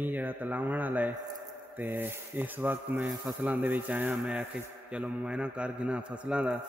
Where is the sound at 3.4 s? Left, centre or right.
Right.